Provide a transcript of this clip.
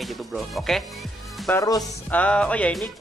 Gitu bro. Oke. Terus oh ya, ini.